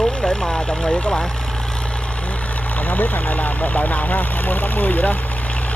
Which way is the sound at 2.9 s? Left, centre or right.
Left.